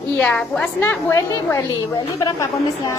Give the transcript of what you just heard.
Iya, Bu Asna, Bu Eli, Bu Eli. Bu Eli berapa bonusnya?